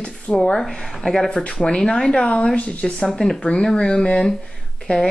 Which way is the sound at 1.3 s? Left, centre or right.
Left.